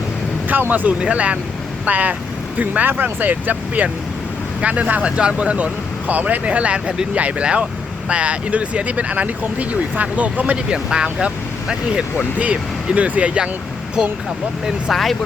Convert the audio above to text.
เข้ามาสู่เนเธอร์แลนด์ แต่ถึงแม้ฝรั่งเศสจะเปลี่ยน การเดินทางสัญจรบนถนนของประเทศเนเธอร์แลนด์แผ่นดินใหญ่ไปแล้ว แต่อินโดนีเซียที่เป็นอาณานิคมที่อยู่อีกฟากโลกก็ไม่ได้เปลี่ยนตามครับ นั่นคือเหตุผลที่อินโดนีเซียยังคงขับรถเลนซ้ายบน